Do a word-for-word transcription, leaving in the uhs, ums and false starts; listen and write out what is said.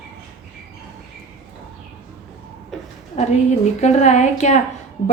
अरे ये निकल रहा है क्या?